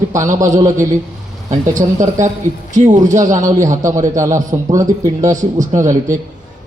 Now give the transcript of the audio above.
ती पानं बाजूला केली आणि त्याच्यानंतर त्यात इतकी ऊर्जा जाणवली हातामध्ये, त्याला संपूर्ण ती पिंड अशी उष्ण झाली. ते.